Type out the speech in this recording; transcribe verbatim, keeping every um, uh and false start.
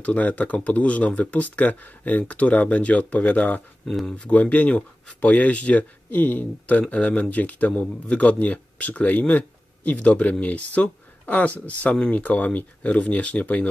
Tu nawet taką podłużną wypustkę, która będzie odpowiadała wgłębieniu w pojeździe i ten element dzięki temu wygodnie przykleimy i w dobrym miejscu, a z samymi kołami również nie powinno.